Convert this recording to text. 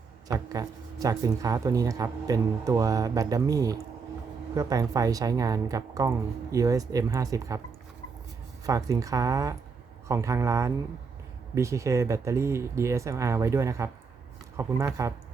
จากสินค้าตัวนี้นะครับ เป็นตัวแบต dummy เพื่อแปลงไฟใช้งานกับกล้อง EOS M50 ครับ ฝากสินค้าของทางร้าน BKK Battery DSLR ไว้ด้วยนะครับ ขอบคุณมากครับ